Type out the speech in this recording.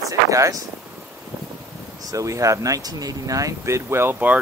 That's it, guys. So we have 1989 Bidwell bar